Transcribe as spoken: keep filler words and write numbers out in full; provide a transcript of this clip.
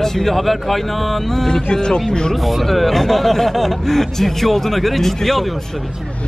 Şimdi haber kaynağını bin iki yüz çok bilmiyoruz ee, ama G Q olduğuna göre ciddiye alıyoruz tabii ki.